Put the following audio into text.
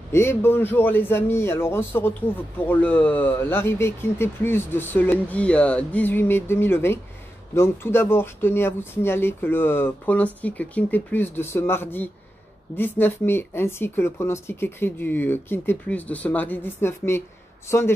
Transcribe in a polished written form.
Et bonjour les amis, alors on se retrouve pour l'arrivée Quinté Plus de ce lundi 18 mai 2020. Donc tout d'abord, je tenais à vous signaler que le pronostic Quinté Plus de ce mardi 19 mai ainsi que le pronostic écrit du Quinté Plus de ce mardi 19 mai sont déjà